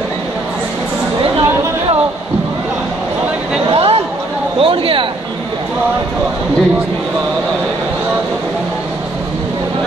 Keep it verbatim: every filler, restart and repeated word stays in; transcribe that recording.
कौन गया? जी।